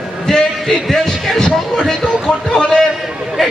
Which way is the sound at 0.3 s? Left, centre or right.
Centre.